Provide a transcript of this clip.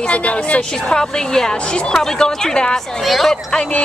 Ago, so she's probably, yeah, she's probably going through that. But I mean,